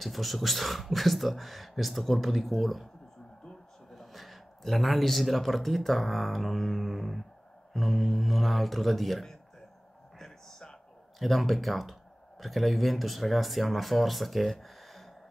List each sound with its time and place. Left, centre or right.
0.0 s speech: centre
3.9 s a man's voice: centre
11.1 s speech: centre